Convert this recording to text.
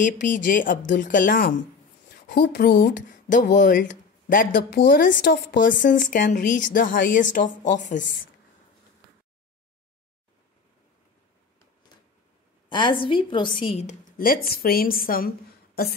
APJ Abdul Kalam, who proved the world that the poorest of persons can reach the highest of office. As we proceed, let's frame some